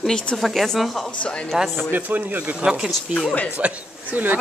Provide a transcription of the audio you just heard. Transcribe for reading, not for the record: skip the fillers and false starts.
Nicht zu vergessen, das Glockenspiel. So Leute.